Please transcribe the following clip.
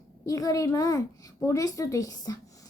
이 그림은 모를 수도 있어.